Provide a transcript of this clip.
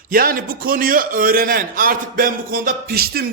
Yani bu konuyu öğrenen, artık ben bu konuda piştim.